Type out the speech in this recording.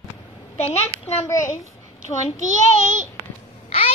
The next number is 28. I